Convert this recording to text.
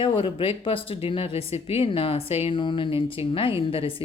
ஒரு breakfast dinner recipe நான் செய்யணும்னு நினச்சிங்கன்னா இந்த ரெசிபி.